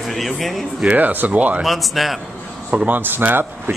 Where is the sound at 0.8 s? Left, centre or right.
Right.